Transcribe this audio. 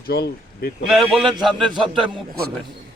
জল বের। ওনারা বললেন সামনের সপ্তাহে মুভ করবেন।